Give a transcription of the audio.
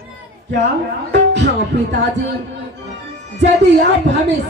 क्या? हाँ पिताजी, यदि आप हमें।